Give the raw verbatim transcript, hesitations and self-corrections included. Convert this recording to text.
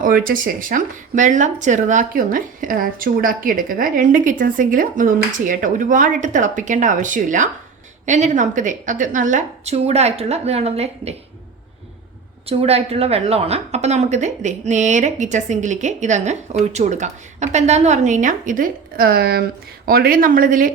ഒഴിച്ച ശേഷം വെള്ളം ചെറുതാക്കി ഒന്ന് ചൂടാക്കി എടുക്കുക. രണ്ട് കിച്ചൺ സിങ്കിലും ഇതൊന്നും ചെയ്യട്ടോ, ഒരുപാടിട്ട് തിളപ്പിക്കേണ്ട ആവശ്യമില്ല. എന്നിട്ട് നമുക്കിതേ അത് നല്ല ചൂടായിട്ടുള്ള ഇത് കാണല്ലേ, ഇതേ ചൂടായിട്ടുള്ള വെള്ളമാണ്. അപ്പോൾ നമുക്കിത് ഇതേ നേരെ കിച്ചൺ സിങ്കിലേക്ക് ഇതങ്ങ് ഒഴിച്ചു കൊടുക്കാം. അപ്പോൾ എന്താന്ന് പറഞ്ഞു കഴിഞ്ഞാൽ ഇത് ഓൾറെഡി നമ്മളിതിൽ